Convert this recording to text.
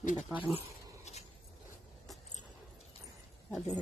இந்த பாருங்க, அது.